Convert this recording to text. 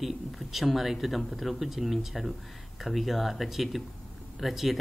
బుచ్చమ్మ రైతు దంపతులకు జన్మించారు. కవిగా, రచయితగా.